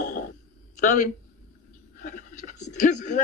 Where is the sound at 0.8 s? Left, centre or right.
Left.